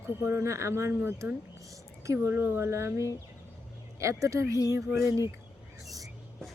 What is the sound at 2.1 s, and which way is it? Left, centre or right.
Speech, right.